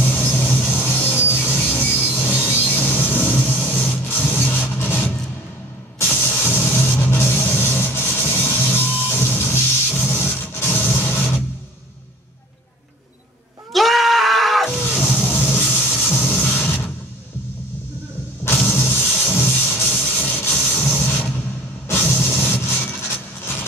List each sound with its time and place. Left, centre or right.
0.0 s music: left
2.5 s printer: left
5.9 s music: left
13.7 s screaming: centre
15.2 s a sound: left
16.4 s mechanisms: left
18.7 s music: left
20.2 s a sound: left
22.1 s vehicle: left